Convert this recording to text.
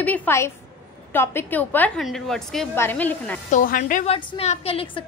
भी 5 टॉपिक के ऊपर 100 वर्ड्स के बारे में लिखना है। तो 100 वर्ड्स में आप क्या लिख सकते